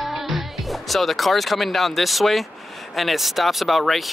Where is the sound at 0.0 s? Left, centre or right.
Centre.